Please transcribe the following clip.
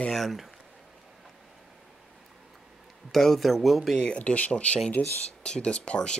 And though there will be additional changes to this parser.